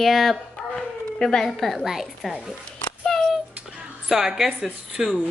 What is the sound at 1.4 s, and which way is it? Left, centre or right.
Speech, centre.